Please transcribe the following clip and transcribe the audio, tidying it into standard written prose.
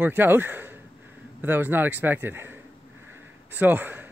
Worked out, but that was not expected. So.